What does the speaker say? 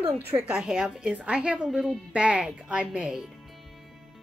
Little trick I have is I have a little bag I made.